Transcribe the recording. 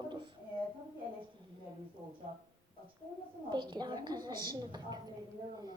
Dur. Tabii ki eleştiricilerimiz olacak. Açık olması lazım. Bekle arkadaşını. Medine Hanım.